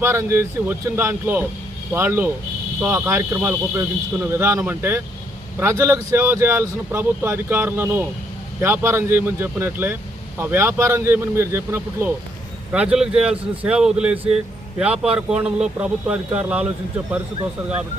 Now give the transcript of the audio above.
వ్యాపారం చేసి వచ్చిన దాంట్లో వాళ్ళు ఆ కార్యక్రమాలకు ఉపయోగించుకునే విధానం అంటే ప్రజలకు సేవ చేయాల్సిన ప్రభుత్వ అధికారులను వ్యాపారం చేయమని చెప్పినట్లే ఆ వ్యాపారం చేయమని మీరు చెప్పినప్పుడు ప్రజలకు చేయాల్సిన సేవ వదిలేసి వ్యాపార కోణంలో ప్రభుత్వ అధికారులు ఆలోచించే పరిస్థితి వస్తుంది. కాబట్టి.